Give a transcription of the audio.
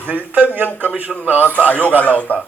Hilton young commission नावाचा आयोग आला होता.